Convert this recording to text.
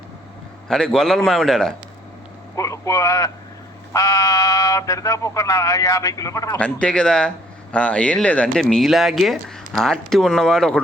అరే గొల్లల మామిడాడా? దరిదాపు ఒక 50 కిలోమీటర్లు. అంతే కదా. ఏం లేదు, అంటే మీలాగే ఆర్తి ఉన్నవాడు ఒకడు.